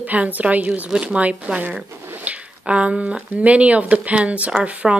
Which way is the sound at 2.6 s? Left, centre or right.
Right.